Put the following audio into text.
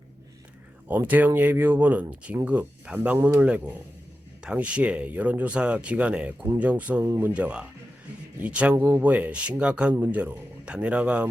엄태영 예비후보는 긴급 반박문을 내고 당시의 여론조사 기간의 공정성 문제와 이창구 후보의 심각한 문제로 단일화가